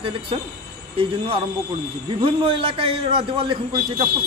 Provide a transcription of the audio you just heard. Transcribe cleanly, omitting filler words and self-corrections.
Election এই জন্য আরম্ভ করে দিয়েছে। বিভিন্ন এলাকায় এরা দেওয়াল লেখন করেছে। এটা।